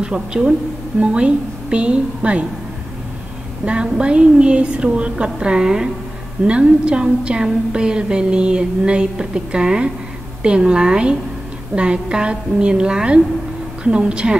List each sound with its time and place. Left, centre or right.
0.0 s a woman's voice: centre
3.6 s a woman's voice: right